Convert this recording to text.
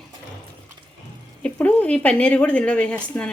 ఇప్పుడు ఈ పన్నీర్ కూడా దీనిలో వేసేస్తున్నాను.